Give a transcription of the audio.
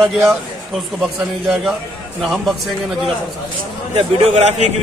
गया तो उसको बख्शा नहीं जाएगा, ना हम बख्शेंगे ना जिला प्रशासन। वीडियोग्राफी की।